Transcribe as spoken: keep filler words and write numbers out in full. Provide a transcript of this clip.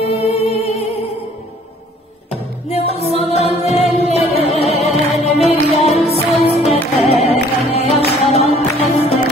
Ne uzanan ellere, ne verilen sözlere, ne yaşanan.